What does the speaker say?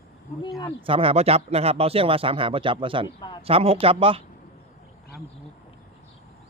บ่จับ 35บ่จับนะครับ เบาเสี่ยงว่า35บ่จับว่าซั่น 36 จับบ่ 36